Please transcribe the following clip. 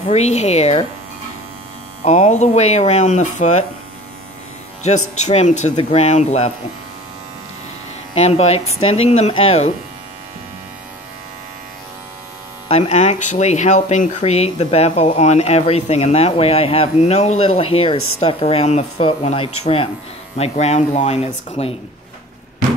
Every hair all the way around the foot, just trim to the ground level. And by extending them out, I'm actually helping create the bevel on everything, and that way I have no little hairs stuck around the foot when I trim. My ground line is clean.